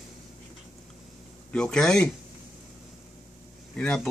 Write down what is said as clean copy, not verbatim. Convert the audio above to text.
You okay? You're not.